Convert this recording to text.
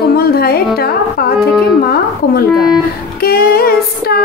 কোমল ধায়ে টা, পা থেকে মা কোমল গা, কেষ্টা।